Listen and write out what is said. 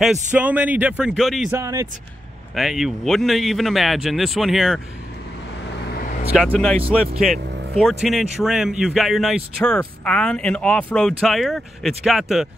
Has so many different goodies on it that you wouldn't even imagine. This one here, it's got the nice lift kit, 14-inch rim. You've got your nice turf on and off-road tire. It's got the